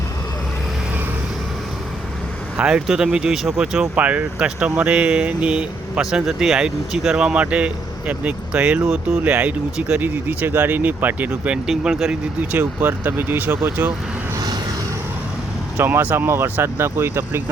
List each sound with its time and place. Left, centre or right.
2.6 s speech: centre
11.6 s speech: centre
12.5 s speech: right
14.3 s vehicle: right
15.8 s speech: right